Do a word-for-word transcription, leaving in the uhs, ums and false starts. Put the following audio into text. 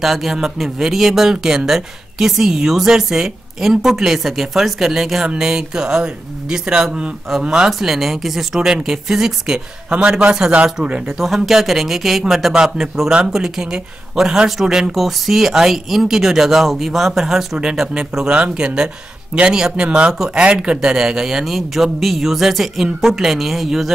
ताकि हम अपने वेरिएबल के अंदर किसी यूज़र से इनपुट ले सके। फ़र्ज़ कर लें कि हमने एक जिस तरह मार्क्स लेने हैं किसी स्टूडेंट के फिज़िक्स के, हमारे पास हज़ार स्टूडेंट है, तो हम क्या करेंगे कि एक मरतबा अपने प्रोग्राम को लिखेंगे और हर स्टूडेंट को सी आई इन की जो जगह होगी वहाँ पर हर स्टूडेंट अपने प्रोग्राम के अंदर यानी अपने मार्क को ऐड करता रहेगा। यानी जब भी यूज़र से इनपुट लेनी है, यूज़र।